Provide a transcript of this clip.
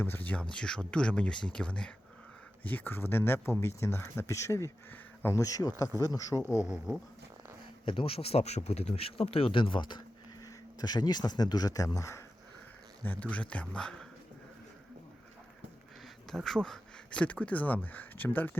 Діаметр, чи що, дуже манюсінькі вони. Їх, кажу, вони непомітні на підшиві, а вночі отак видно, що ого-го. Я думаю, що слабше буде. Думаю, що там той 1 Вт. Це ще ніч нас не дуже темна. Не дуже темна. Так що слідкуйте за нами. Чим далі, тим.